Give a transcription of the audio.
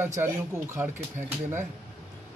भ्रष्टाचारियों को उखाड़ के फेंक देना है।